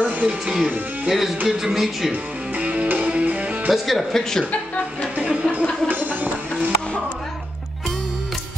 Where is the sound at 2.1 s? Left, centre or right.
Right.